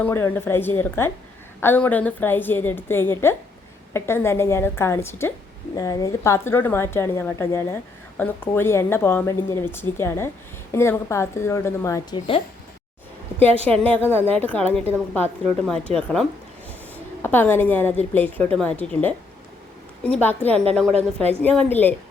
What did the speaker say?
കൂടെ ഉണ്ട് ഫ്രൈ ചെയ്തെടുക്കാൻ. അതും കൂടെ ഒന്ന് ഫ്രൈ ചെയ്തെടുത്ത് കഴിഞ്ഞിട്ട് പെട്ടെന്ന് തന്നെ ഞാൻ കാണിച്ചിട്ട് ഇത് പാത്രത്തിലോട്ട് മാറ്റുകയാണ് ഞാൻ കേട്ടോ. ഞാൻ ഒന്ന് കോരി എണ്ണ പോകാൻ വേണ്ടി ഇങ്ങനെ വെച്ചിരിക്കുകയാണ്. ഇനി നമുക്ക് പാത്രത്തിലോട്ടൊന്ന് മാറ്റിയിട്ട് അത്യാവശ്യം എണ്ണയൊക്കെ നന്നായിട്ട് കളഞ്ഞിട്ട് നമുക്ക് പാത്രത്തിലോട്ട് മാറ്റി വെക്കണം. അപ്പോൾ അങ്ങനെ ഞാനതൊരു പ്ലേറ്റിലോട്ട് മാറ്റിയിട്ടുണ്ട്. ഇനി ബാക്കി രണ്ടെണ്ണം കൂടെ ഒന്ന് ഫ്രൈ ഞാൻ കണ്ടില്ലേ.